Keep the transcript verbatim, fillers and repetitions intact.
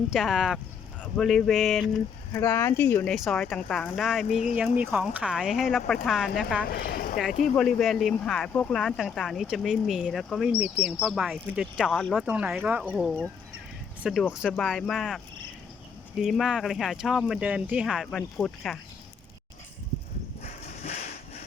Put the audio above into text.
จาก บริเวณร้านที่อยู่ในซอยต่างๆ ได้มียังมีของขายให้รับประทานนะคะ แต่ที่บริเวณริมหาดพวกร้านต่างๆ นี้จะไม่มีแล้วก็ไม่มีเตียงผ้าใบคุณจะจอดรถตรงไหนก็โอ้โห สะดวกสบายมาก ดีมากเลยค่ะ ชอบมาเดินที่หาดวันพุธค่ะ